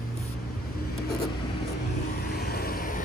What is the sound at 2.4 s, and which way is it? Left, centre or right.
Vehicle, left.